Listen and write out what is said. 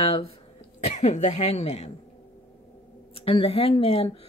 Have the Hangman. And the Hangman